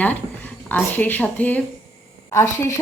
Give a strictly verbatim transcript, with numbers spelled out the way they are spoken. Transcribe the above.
আর সেই সাথে আর সেই।